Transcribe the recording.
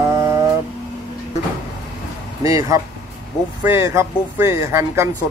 บ นี่ครับ บุฟเฟ่ครับ บุฟเฟ่หั่นกันสด